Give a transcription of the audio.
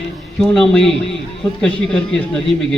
क्यों ना मैं खुदकशी करके इस नदी में गिर।